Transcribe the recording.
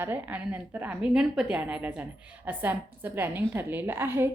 आहे आणि नंतर आम्ही गणपती आणायला जाणार, असं आमचं प्लॅनिंग ठरलेलं आहे.